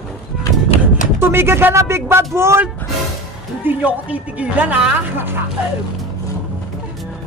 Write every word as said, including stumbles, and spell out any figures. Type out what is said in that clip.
Tumigil ka na, Big Bad Wolf! Hindi niyo ako titigilan, ha?